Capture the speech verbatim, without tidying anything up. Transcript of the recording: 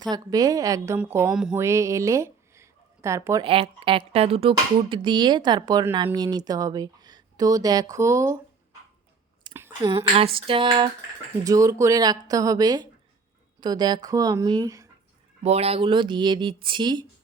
থাকবে, একদম কম হয়ে এলে তারপর এক একটা দুটো ফুট দিয়ে তারপর নামিয়ে নিতে হবে। তো দেখো, আঁচটা জোর করে রাখতে হবে। তো দেখো, আমি বড়াগুলো দিয়ে দিচ্ছি।